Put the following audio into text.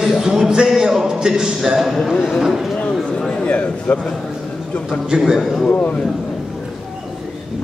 Złudzenie optyczne. Nie, Dziękuję.